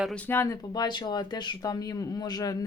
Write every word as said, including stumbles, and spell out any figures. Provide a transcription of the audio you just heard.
Русня не побачила те, що там їм може.